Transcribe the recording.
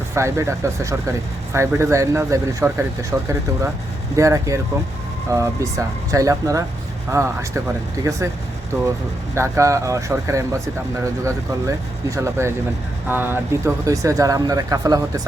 Private, একটা হচ্ছে সরকারি। প্রাইভেটে যায় না, যাবেন সরকারিতে। সরকারিতে ওরা দেয়া রাখে এরকম ভিসা। চাইলে আপনারা আসতে পারেন, ঠিক আছে? তো ঢাকা সরকারি এম্বাসিতে আপনারা যোগাযোগ করলে ইনশাল্লাহ পেয়ে যাবেন। আর দ্বিতীয় কথা হচ্ছে, যারা আপনারা কাফেলা হতে